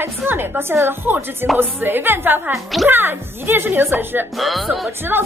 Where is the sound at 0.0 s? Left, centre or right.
Right.